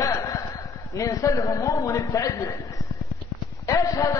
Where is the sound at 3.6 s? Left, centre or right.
Left.